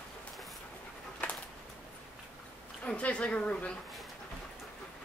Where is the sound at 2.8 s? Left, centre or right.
Centre.